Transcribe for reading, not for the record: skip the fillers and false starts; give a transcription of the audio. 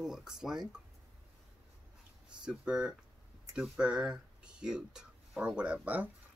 Looks like super duper cute or whatever.